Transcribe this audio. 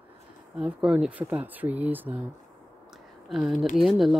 I've grown it for about 3 years now, and at the end of